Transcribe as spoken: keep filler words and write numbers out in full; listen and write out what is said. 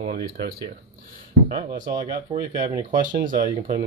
One of these posts here. All right, well, that's all I got for you. If you have any questions, uh, you can put them in.